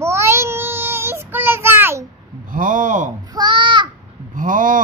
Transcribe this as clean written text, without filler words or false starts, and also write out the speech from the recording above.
বই নিয়ে স্কুলে যাই। ভ। ভ। ভ।